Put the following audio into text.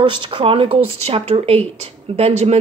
First Chronicles chapter 8, Benjamin.